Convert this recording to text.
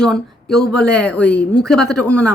কেউ বলে ওই মুখে ভাতেটা অন্য নাম।